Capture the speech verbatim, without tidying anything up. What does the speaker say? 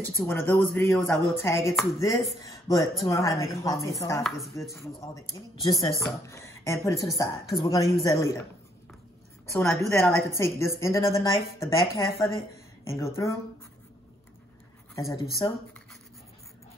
To one of those videos. I will tag it to this, but to learn how to make a homemade scarf, it's good to use all the just as so, and put it to the side because we're gonna use that later. So when I do that, I like to take this end of the knife, the back half of it, and go through as I do so.